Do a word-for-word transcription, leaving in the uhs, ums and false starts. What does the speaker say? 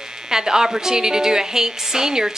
Had the opportunity to do a Hank Senior.